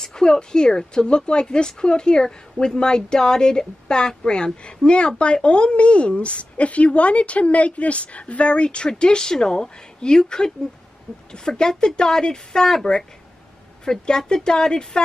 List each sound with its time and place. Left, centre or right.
0.0 s a woman's voice: centre